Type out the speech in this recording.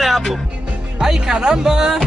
Hapo. Ay, caramba.